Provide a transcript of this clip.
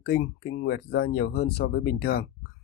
Kinh, kinh nguyệt ra nhiều hơn so với bình thường.